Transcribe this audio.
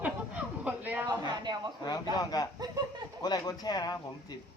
หมดแล้ว หาแนวมาคุย นะครับพี่น้องก็กดไลค์กดแชร์นะครับผมจิ